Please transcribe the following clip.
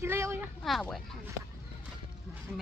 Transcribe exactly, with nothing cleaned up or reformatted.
Aquí la llevo ya. Ah, bueno.